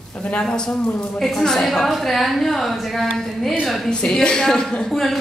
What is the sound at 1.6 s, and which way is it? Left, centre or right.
A woman's voice, centre.